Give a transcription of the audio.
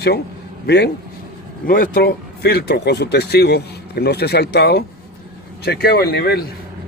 Bien, nuestro filtro con su testigo que no esté saltado. Chequeo el nivel.